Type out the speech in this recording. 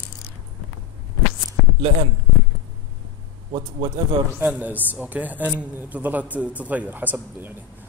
ل n، whatever n is، okay؟ n بتظلها تتغير حسب يعني.